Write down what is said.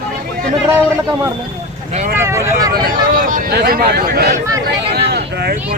तुम्ही ड्रायव्हरला का मारलं?